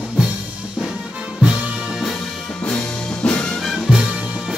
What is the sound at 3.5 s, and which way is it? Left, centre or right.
Music, centre.